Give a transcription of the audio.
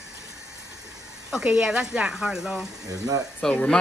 Okay, yeah, that's not hard at all. It's not. So remind.